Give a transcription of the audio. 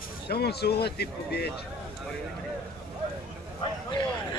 Samo se uhvati i pobjeći.